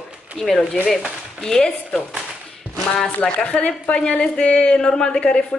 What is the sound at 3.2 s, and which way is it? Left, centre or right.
A woman's voice, centre.